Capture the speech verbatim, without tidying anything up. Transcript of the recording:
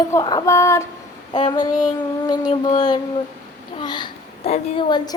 দেখো আবার মানে মানে তার দিদি বলছে।